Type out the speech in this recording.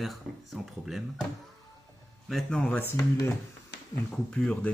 Sans problème. Maintenant, on va simuler une coupure.